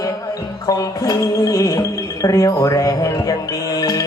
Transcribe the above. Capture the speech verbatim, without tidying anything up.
ของพี่ เรียวแรงยังดี